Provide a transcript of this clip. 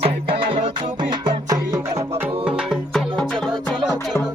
కలలో చూపిద్దాం చెయ్యి కలపబోయ్. చలో చలో చలో చలో.